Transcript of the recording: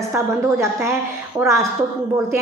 रास्ता बंद हो जाता है। और आज तो बोलते हैं।